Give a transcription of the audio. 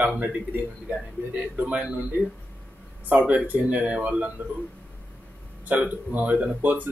కాకుండా డిగ్రీ నుండి కానీ వేరే డొమైన్ నుండి సాఫ్ట్వేర్ చేంజ్ అయ్యే వాళ్ళందరూ చాలా ఏదైనా కోర్సులు.